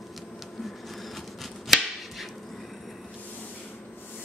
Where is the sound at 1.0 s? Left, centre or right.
Centre.